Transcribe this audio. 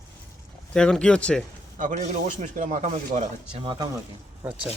তো এখন কি হচ্ছে? এখন এগুলো ওশমিশ করে মাখামাখি করা হচ্ছে, মাখামাখি। আচ্ছা।